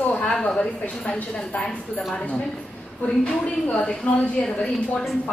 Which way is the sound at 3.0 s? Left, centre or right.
Left.